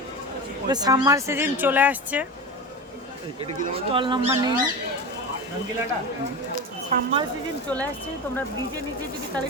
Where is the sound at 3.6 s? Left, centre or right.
Centre.